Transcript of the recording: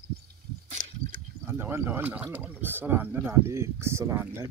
ولا ولا ولا ولا ولا، الصلاة على النبي عليك، الصلاة على النبي.